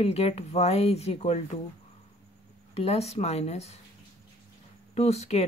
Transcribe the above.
We'll get y is equal to plus minus 2 square.